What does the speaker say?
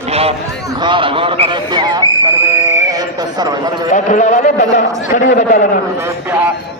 ఘోర ఘోరతరేభ్యః సర్వేభ్యః సర్వ ట్రాక్టర్ రావాలి, బండ స్టడీ పెట్టాలన్నా. సర్వేభ్యః.